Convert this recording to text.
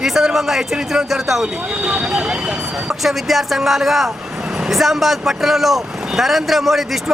ఈ సందర్భంగా హెచ్చరించడం జరుగుతూ ఉంది. పక్ష విద్యార్థి సంఘాలుగా నిజామాబాద్ పట్టణంలో నరేంద్ర మోడీ దిష్టి.